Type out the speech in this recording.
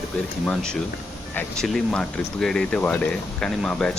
పేరు హిమాన్షు. యాక్చువల్లీ మా trip guide అయితే వాడే, కానీ మా బ్యాచ్.